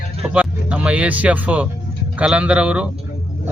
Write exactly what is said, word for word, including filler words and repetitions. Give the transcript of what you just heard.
ಉಪ ನಮ್ಮ A C F Kalandar ಅವರು.